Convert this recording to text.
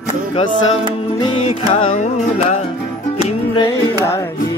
कसम नि खाउला तिम्रै लागि।